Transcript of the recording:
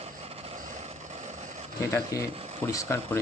এটাকে পরিষ্কার করে।